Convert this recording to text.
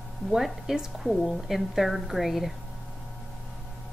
What is cool in third grade?